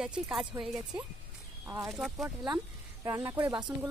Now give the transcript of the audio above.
যাচ্ছি, কাজ হয়ে গেছে। আর চটপট এলাম রান্না করে বাসনগুলো।